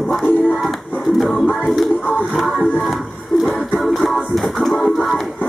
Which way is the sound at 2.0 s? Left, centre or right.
Left.